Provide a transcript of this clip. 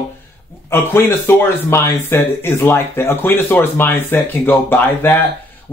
A Queen of Swords mindset is like that. A Queen of Swords mindset can go by that.